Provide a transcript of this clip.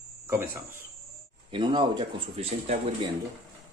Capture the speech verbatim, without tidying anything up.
Comenzamos. En una olla con suficiente agua hirviendo,